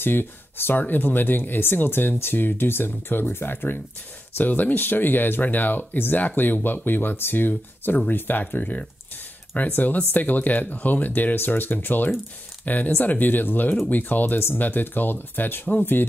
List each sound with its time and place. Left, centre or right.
0.0 s speech: left